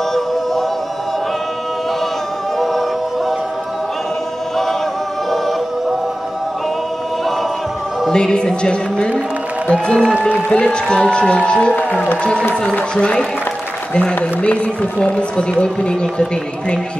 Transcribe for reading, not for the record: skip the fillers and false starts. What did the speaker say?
Ladies and gentlemen, the Dzülhami Village Cultural Troupe from the Chakhesang tribe, they had an amazing performance for the opening of the day. Thank you.